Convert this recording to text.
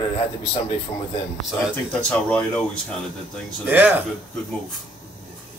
It had to be somebody from within. So I think that's how Riot always kind of did things. And it was a good move.